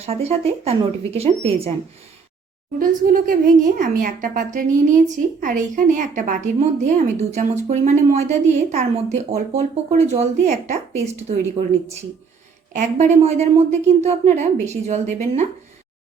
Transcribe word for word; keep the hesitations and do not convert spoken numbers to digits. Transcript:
সাথে সাথে তার নোটিফিকেশান পেয়ে যান। নুডলসগুলোকে ভেঙে আমি একটা পাত্রে নিয়ে নিয়েছি, আর এইখানে একটা বাটির মধ্যে আমি দু চামচ পরিমাণে ময়দা দিয়ে তার মধ্যে অল্প অল্প করে জল দিয়ে একটা পেস্ট তৈরি করে নিচ্ছি। একবারে ময়দার মধ্যে কিন্তু আপনারা বেশি জল দেবেন না।